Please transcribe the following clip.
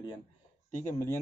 ठीक है, मिलियन।